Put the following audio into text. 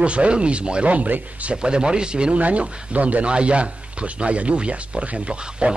Incluso él mismo, el hombre, se puede morir si viene un año donde no haya lluvias, por ejemplo, o no.